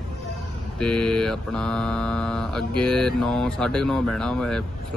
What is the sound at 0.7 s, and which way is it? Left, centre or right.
Mantra, centre.